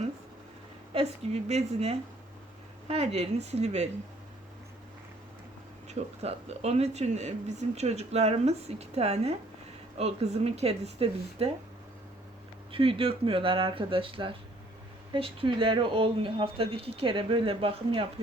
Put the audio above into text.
Eski bir bezine her yerini siliverin. Çok tatlı. Onun için bizim çocuklarımız iki tane. O kızımın kedisi de bizde. Tüy dökmüyorlar arkadaşlar. Hiç tüyleri olmuyor. Haftada iki kere böyle bakım yapıyor.